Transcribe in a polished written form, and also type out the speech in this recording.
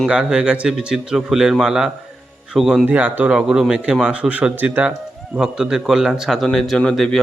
শৃঙ্গার হয়ে গেছে, বিচিত্র ফুলের মালা, সুগন্ধি আতর অগরু মেখে মা সুসজ্জিতা। ভক্তদের কল্যাণ সাধনের জন্য দেবী।